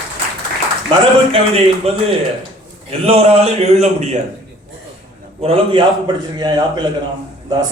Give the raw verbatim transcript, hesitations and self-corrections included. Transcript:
மரபு கவிதை என்பது எல்லோராலும் எழுத முடியாது. ஓரளவுக்கு யாப்பு படிச்சிருக்கேன், யாப்பு இலக்கணம் இந்த.